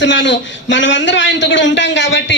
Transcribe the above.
మనమందరం ఆయనతో కూడా ఉంటాం కాబట్టి.